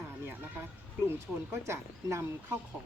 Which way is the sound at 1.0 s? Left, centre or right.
Right.